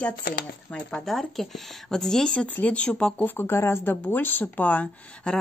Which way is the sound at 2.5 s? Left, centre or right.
Centre.